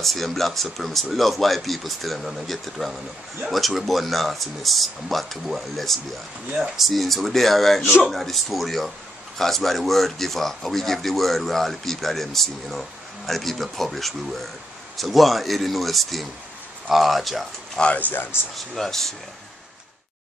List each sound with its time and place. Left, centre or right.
0.0 s speech: centre
6.5 s speech: centre
6.9 s speech: centre
17.9 s speech: left
18.8 s speech: centre